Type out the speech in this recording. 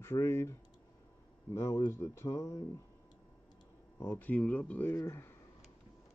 Trade. Now is the time. All teams up there.